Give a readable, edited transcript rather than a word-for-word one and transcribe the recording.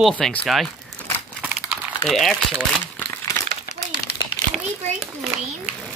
Cool thing, Sky. They actually... Wait, can we break the rain?